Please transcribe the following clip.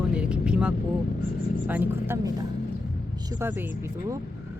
오늘 이렇게 비 맞고 많이 컸답니다. 슈가베이비도.